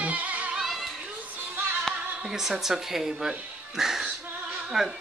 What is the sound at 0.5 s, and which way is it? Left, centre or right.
Singing, centre.